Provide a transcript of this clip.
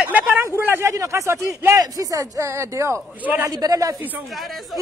Mes parents gourous là, j'ai dit, n'ont qu'à sortir. Leur fils est dehors. On a libéré leur fils.